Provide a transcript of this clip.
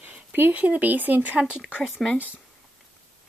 Beauty and the Beast, The Enchanted Christmas.